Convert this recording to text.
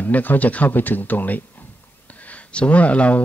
เนี่ยเขาจะเข้าไปถึงตรงนี้ สมมติว่าเรา